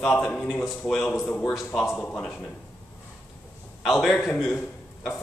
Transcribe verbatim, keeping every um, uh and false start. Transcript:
Thought that meaningless toil was the worst possible punishment. Albert Camus, a